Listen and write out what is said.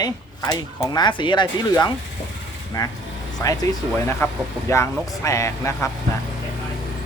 ใครของน้าสีอะไรสีเหลือง นะสายสวยๆนะครับกบยางนกแสกนะครับนะ